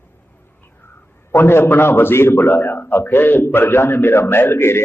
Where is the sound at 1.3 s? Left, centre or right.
Left.